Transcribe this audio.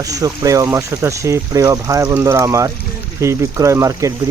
সুপ্রিয় মৎস্যচাষী, প্রিয় ভাই বন্ধুরা, আমার ফিশ বিক্রয় মার্কেট।